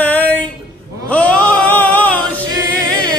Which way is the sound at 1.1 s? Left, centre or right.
Centre.